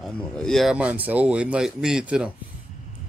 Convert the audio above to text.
And yeah, man say, oh, him not eat meat, you know.